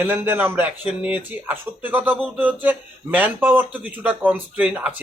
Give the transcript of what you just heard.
দেন আমরা অ্যাকশন নিয়েছি। আর সত্যি কথা বলতে হচ্ছে ম্যান পাওয়ার তো কিছুটা কনস্ট্রেইন আছে।